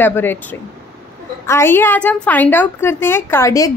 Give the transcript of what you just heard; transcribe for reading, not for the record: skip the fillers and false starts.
Laboratory. आइए आज हम फाइंड आउट करते हैं कार्डियक।